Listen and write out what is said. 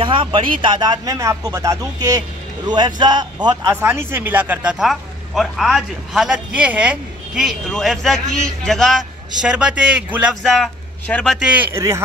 यहाँ बड़ी तादाद में मैं आपको बता दूं कि रूह अफ़ज़ा बहुत आसानी से मिला करता था और आज हालत ये है कि रूह अफ़ज़ा की जगह शरबत गुलअफ़ज़ा, शरबत।